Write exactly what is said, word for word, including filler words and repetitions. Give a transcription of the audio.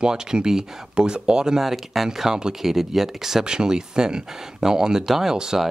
Watch can be both automatic and complicated, yet exceptionally thin. Now on the dial side,